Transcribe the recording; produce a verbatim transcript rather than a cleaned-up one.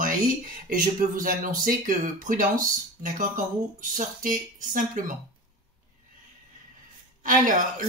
Et je peux vous annoncer que prudence, d'accord, quand vous sortez simplement. Alors,